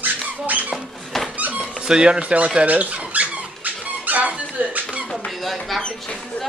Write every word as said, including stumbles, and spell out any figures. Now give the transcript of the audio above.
So you understand what that is? Kraft is a food company, like mac and cheese and stuff.